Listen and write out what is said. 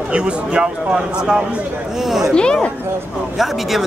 Y'all was part of the scholars? Yeah. Y'all be giving.